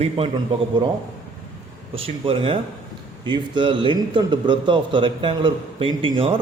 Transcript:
3.1 பார்க்க போகிறோம். Question பாருங்கள். If the length and breadth of the rectangular painting are